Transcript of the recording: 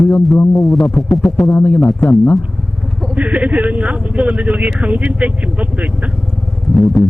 연두 한 거보다 벚꽃벚꽃 하는 게 낫지 않나? 그런가? 오빠 근데 저기 강진댁 김밥도 있다. 어디?